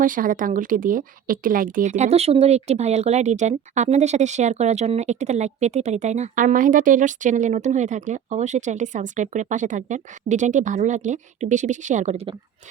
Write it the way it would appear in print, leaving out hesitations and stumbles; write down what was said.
শাহাদাত আঙ্গুলটি দিয়ে একটি লাইক দিয়ে দিবেন। এত সুন্দর একটি ভাইরাল গলার ডিজাইন আপনাদের সাথে শেয়ার করার জন্য একটি তো লাইক পেতেই পারি, তাই না? আর মাহিদা টেইলার্স চ্যানেলে নতুন হয়ে থাকলে অবশ্যই চ্যানেলটি সাবস্ক্রাইব করে পাশে থাকবেন। ডিজাইনটি ভালো লাগলে একটু বেশি বেশি শেয়ার করে দিবেন।